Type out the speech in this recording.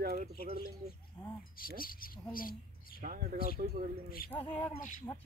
जावे तो पकड़ लेंगे। हाँ, पकड़ लेंगे। कहाँ अटकाओ तो ही पकड़ लेंगे। वैसे एक।